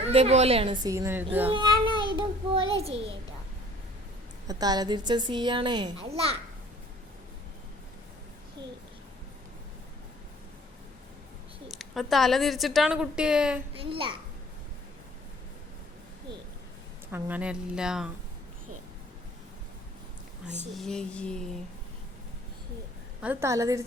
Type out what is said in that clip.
ഇതേപോലെയാണ് സീന്ന് എഴുതുക. ഞാൻ ഇതുപോലെ ചെയ്യട്ടോ. അത് തല തിരിച്ച സി ആണേ. അല്ല. He. He. അത് തല തിരിച്ചിട്ടാണ് കുട്ടിയെ. അല്ല. ഹി. അങ്ങനെയല്ല. He. അയ്യയ്യേ, അത് തല തിരിച്ച.